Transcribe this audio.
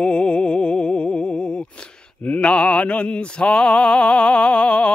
나는